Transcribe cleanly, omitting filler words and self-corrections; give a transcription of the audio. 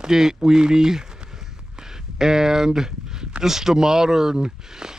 Date Weenie and just a modern